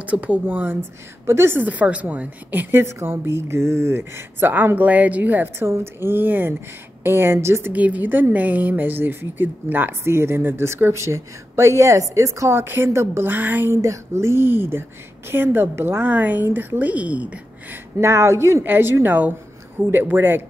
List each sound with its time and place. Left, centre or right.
0.0 s a woman's voice: centre
1.2 s a woman's voice: right
7.7 s a woman's voice: centre
13.7 s a woman's voice: right; by 17.7 s centre
18.0 s a woman's voice: right